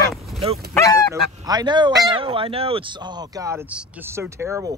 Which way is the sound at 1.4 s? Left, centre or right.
Centre.